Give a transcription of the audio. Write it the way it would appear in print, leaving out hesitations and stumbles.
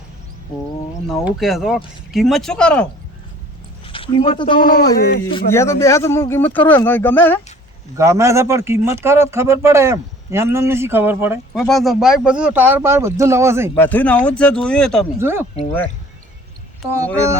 ઓ, નવું કે તો કિંમત શું કરો? કિંમત તો તમને એ તો બે તો હું કિંમત કરું એમ તમે ગમે છે? ગમે છે, પણ કિંમત કરો તો ખબર પડે એમ. એમને એમ નથી ખબર પડે. હવે પાછું બાઈક બધું તો ટાયર બાયર બધું નવા છે. બધું નવું જ છે, જોયું તમે? જોયું? હોવે. તો આપણે.